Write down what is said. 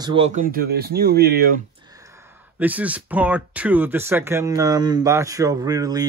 Welcome to this new video. This is part two, the second batch of Readerly